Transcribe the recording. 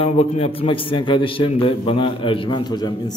Bakımı yaptırmak isteyen kardeşlerim de bana Ercüment Hocam.